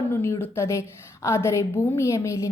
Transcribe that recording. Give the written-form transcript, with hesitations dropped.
ನೀಡುತ್ತದೆ. ಆದರೆ ಭೂಮಿಯ ಮೇಲಿನ.